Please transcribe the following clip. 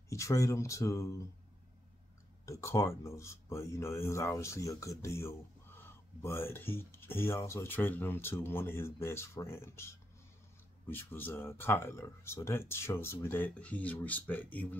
He traded him to the Cardinals, but you know, it was obviously a good deal. But he also traded him to one of his best friends, which was Kyler. So that shows me that he's respect, even